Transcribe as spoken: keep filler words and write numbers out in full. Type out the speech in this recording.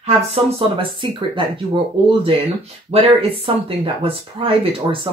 have some sort of a secret that you were holding, whether it's something that was private or something.